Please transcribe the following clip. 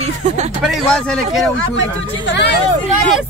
Pero igual se le quiere un chucho.